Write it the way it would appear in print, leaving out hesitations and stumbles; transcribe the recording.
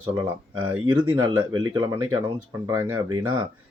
சொல்லலாம். இறுதி நாளில் வெள்ளிக்கிழமை அன்னைக்கு அனௌன்ஸ் பண்ணுறாங்க அப்படின்னா,